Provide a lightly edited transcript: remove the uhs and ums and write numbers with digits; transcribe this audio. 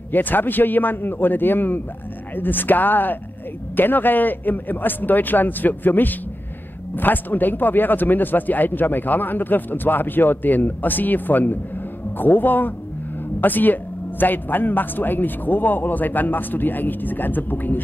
Jetzt habe ich hier jemanden, ohne dem Ska generell im Osten Deutschlands für mich fast undenkbar wäre, zumindest was die alten Jamaikaner anbetrifft. Und zwar habe ich hier den Ossi von Grover. Ossi, seit wann machst du eigentlich Grover oder seit wann machst du dir eigentlich diese ganze Booking?